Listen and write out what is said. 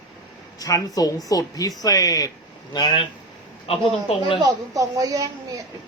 ชั้นสูงสุดพิเศษนะ เอาพูดตรงๆเลย ไม่บอกตรงๆว่าแย่งเมีย